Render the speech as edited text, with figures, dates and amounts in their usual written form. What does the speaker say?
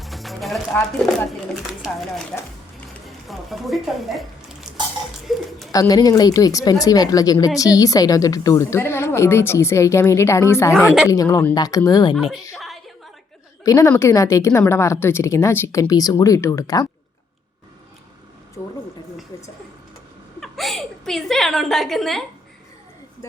ഞങ്ങൾ കാത്തിരുന്ന് കാത്തിരുന്ന് കിട്ടിയ സാധനമാണിത്. മൊത്തം പോയിട്ടുണ്ട്. അങ്ങനെ ഞങ്ങൾ ഏറ്റവും എക്സ്പെൻസീവ് ആയിട്ടുള്ള ഞങ്ങളുടെ ചീസ് അതിനകത്തോട്ട് ഇട്ട് കൊടുത്തു. ഇത് ചീസ് കഴിക്കാൻ വേണ്ടിയിട്ടാണ് ഈ സാധനം ആക്ച്വലി ഞങ്ങൾ ഉണ്ടാക്കുന്നത് തന്നെ. പിന്നെ നമുക്കിതിനകത്തേക്ക് നമ്മുടെ വറുത്ത് വെച്ചിരിക്കുന്ന ചിക്കൻ പീസും കൂടി ഇട്ട് കൊടുക്കാം. ചോറിന് കൂട്ടാൻ നമുക്ക് വെച്ചാൽ. പിസയാണോ ഉണ്ടാക്കുന്നത്?